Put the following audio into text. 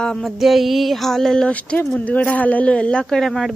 ಮಧ್ಯ ಈ ಹಾಲಲ್ಲೂ ಅಷ್ಟೇ, ಮುಂದ್ಗಡೆ ಹಾಲಲ್ಲೂ ಎಲ್ಲ ಕಡೆ.